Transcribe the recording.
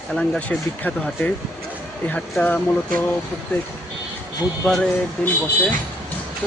এলেঙ্গার সে বিখ্যাত হাটে। এই হাটটা মূলত প্রত্যেক বুধবারের দিন বসে। তো।